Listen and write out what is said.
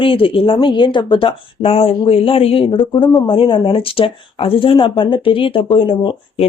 புரியுது, எல்லாமே ஏன் தப்பு தான். நான் உங்க எல்லாரையும் என்னோட குடும்பம் மாதிரி நான் நினைச்சிட்டேன். அதுதான் நான் பண்ண பெரிய தப்போ என்னமோ.